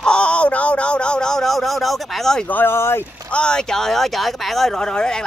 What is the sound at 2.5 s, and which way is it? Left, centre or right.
Speech, left.